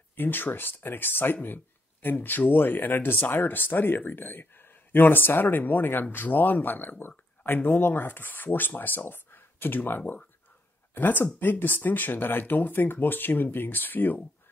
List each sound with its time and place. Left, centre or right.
0.1 s speech: left